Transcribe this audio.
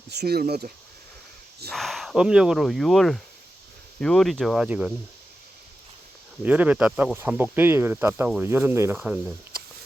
수열 맞아. 음력으로 6월이죠, 아직은. 여름에 땄다고, 삼복더위에 그래 땄다고, 여름에 이렇게 하는데.